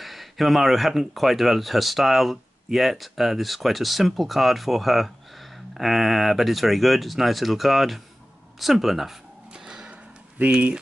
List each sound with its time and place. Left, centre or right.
0.0 s speech: centre
9.5 s a sound: centre
10.4 s speech: right